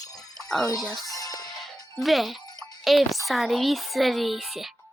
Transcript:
Alacağız. Ve efsanevi serisi.